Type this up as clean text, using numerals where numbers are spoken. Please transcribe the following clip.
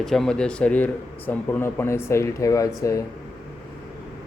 याच्यामध्ये शरीर संपूर्णपणे सैल ठेवायचं आहे.